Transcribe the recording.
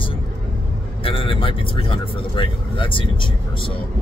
And then it might be 300 for the regular. That's even cheaper. So.